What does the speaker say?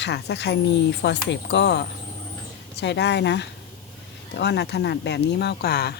ค่ะ ถ้าใครมี forceps ก็ ใช้ได้นะ แต่อ้อนถนัดแบบนี้มากกว่า